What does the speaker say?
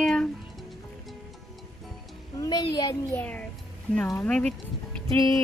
Million years. No, maybe 3.